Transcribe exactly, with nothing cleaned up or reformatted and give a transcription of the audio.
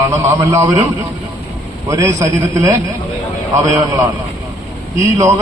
നാം എല്ലാവരും ഒരേ ശരീരത്തിലെ അവയവങ്ങളാണ്. ഈ ലോക.